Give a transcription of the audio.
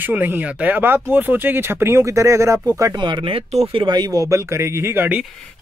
नहीं आता है। अब आप वो सोचे कि छपरियों की तरह अगर आपको कट मारने हैं तो फिर भाई वॉबल करेगी ही गाड़ी।